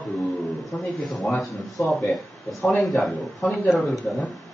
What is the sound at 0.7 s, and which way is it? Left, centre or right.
Speech, centre.